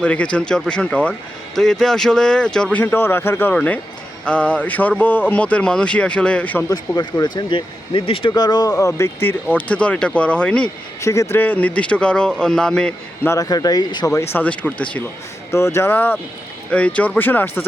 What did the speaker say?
রেখেছেন চরফ্যাশন টাওয়ার। তো এতে আসলে চরফ্যাশন টাওয়ার রাখার কারণে সর্বমতের মানুষই আসলে সন্তোষ প্রকাশ করেছেন যে নির্দিষ্ট কারো ব্যক্তির অর্থে তো আর এটা করা হয়নি, সেক্ষেত্রে নির্দিষ্ট কারো নামে না রাখাটাই সবাই সাজেস্ট করতেছিল। তো যারা এই চরফ্যাশনে আসতে